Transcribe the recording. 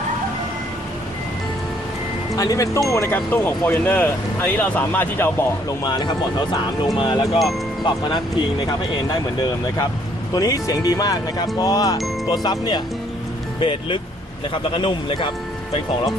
อันนี้เป็นตู้นะครับตู้ของ Fortuner อันนี้เราสามารถที่จะเอาเบาะลงมานะครับเบาะแถว3ลงมาแล้วก็ปรับพนักพิงนะครับให้เอนได้เหมือนเดิมนะครับ ตัวนี้เสียงดีมากนะครับ เพราะว่าตัว sub เนี่ย เบสลึกนะครับแล้วก็นุ่มนะครับเป็นของล็อก